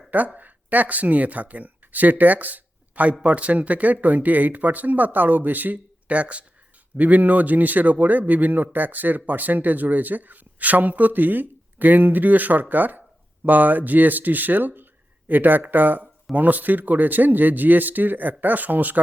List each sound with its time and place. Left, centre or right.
0.3 s a man's voice: right